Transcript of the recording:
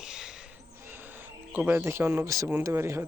কোবায় দেখি অন্য কিছু বুনতে পারি হয়তো।